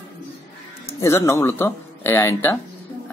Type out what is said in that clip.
এজন্য মূলত এই আইনটা।